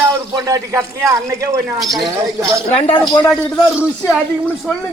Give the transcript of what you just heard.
பொண்டாட்டி கட்டினியா அன்னைக்கே நான் ரெண்டாவது பொண்டாட்டிக்கிட்டு தான் ருசி அதிகம்னு சொல்லு.